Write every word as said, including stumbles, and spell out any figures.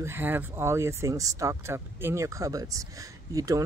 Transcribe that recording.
You have all your things stocked up in your cupboards. You don't